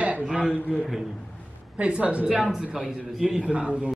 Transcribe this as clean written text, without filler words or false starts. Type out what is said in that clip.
我觉得应该可以，可以测试。这样子可以是不是？因为1分多钟。